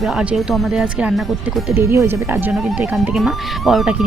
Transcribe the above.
আর যেহেতু আমাদের আজকে রান্না করতে করতে দেরি হয়ে যাবে, তার জন্য কিন্তু এখান থেকে মা পরোটা কিনে।